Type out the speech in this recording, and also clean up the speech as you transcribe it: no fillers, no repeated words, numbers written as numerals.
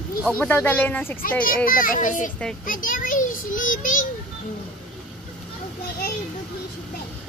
Huwag mo daw dalhin ng 6:30, eh, labas ng 6:30. He's sleeping. Okay, everybody's bed.